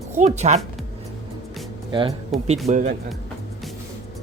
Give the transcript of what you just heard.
โคตรชัด เดี๋ยวผมปิดเบอร์กันอ่ะ